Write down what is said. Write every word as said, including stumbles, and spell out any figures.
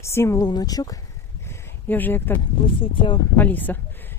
Сім луночок. Я вже як та лисиця Аліса.